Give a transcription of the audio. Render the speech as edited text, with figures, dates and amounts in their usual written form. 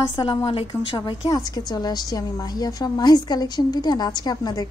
আসসালামু আলাইকুম সবাইকে। আজকে চলে আসছি আমি Mahiya from Mahi's collection video. And আজকে আপনাদের